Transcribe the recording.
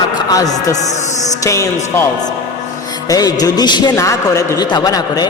As the stones falls. এই যদি সে না করে, যদি তাওবা না করে।